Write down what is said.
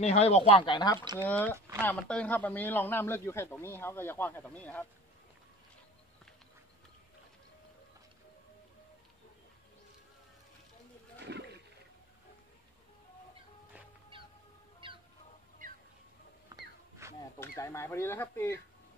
นี่เขาจะบอกขว้างไก่นะครับ คือน้ำมันตื้นครับ มันมีร่องน้ำลึกอยู่แค่ตรงนี้ เขาก็จะขว้างแค่ตรงนี้นะครับ แม่ตรงใจหมายพอดีเลยครับตี